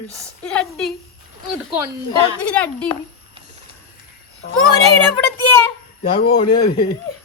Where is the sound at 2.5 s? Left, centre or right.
Centre.